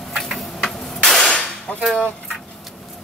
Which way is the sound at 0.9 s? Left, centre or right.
Centre.